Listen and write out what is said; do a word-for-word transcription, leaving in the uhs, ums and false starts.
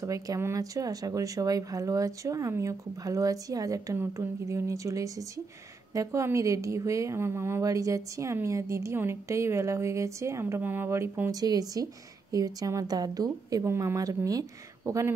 সবাই কেমন আছো? আশা করি সবাই ভালো আছো। আমিও খুব ভালো আছি। আজ একটা নতুন ভিডিও নিয়ে চলে এসেছি। দেখো, আমি রেডি হয়ে আমার মামা বাড়ি যাচ্ছি। আমি আর দিদি, অনেকটাই বেলা হয়ে গেছে, আমরা মামা বাড়ি পৌঁছে গেছি। এই হচ্ছে আমার দাদু এবং মামার মেয়ে। ওখানে।